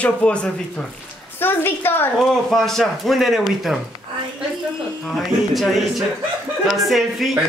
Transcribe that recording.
Și o poză, Victor. Sus, Victor! Opa, așa, unde ne uităm? Aici. Aici, aici. La selfie?